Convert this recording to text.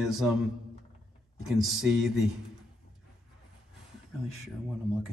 You can see the, I'm not really sure what I'm looking